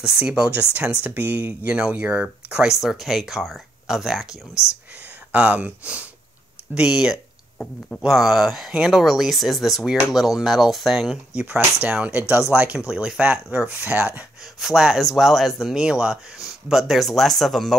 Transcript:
The Sebo just tends to be, you know, your Chrysler K car of vacuums. The handle release is this weird little metal thing you press down. It does lie completely flat as well as the Miele, but there's less of a